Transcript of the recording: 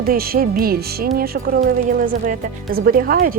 Ще більші, ніж у королеви Єлизавети, зберігають.